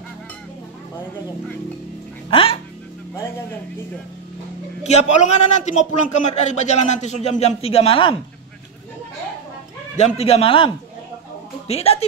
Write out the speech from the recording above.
Paling jam 3. Hah? Paling jam 3. Kiapa olo ngana nanti mo pulang kamari dari bajalang nanti so jam-jam 3 malam? Jam 3 malam? Tidak.